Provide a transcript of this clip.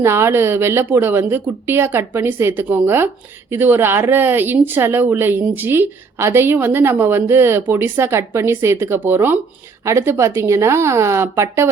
4 வெள்ளைப்பூடை வந்து குட்டியாக கட் பண்ணி சேர்த்துக்கோங்க. இது ஒரு அரை இன்ச் அளவு உள்ள இஞ்சி, அதையும் வந்து நம்ம வந்து பொடிசாக கட் பண்ணி சேர்த்துக்க போகிறோம். அடுத்து பார்த்திங்கன்னா பட்டை.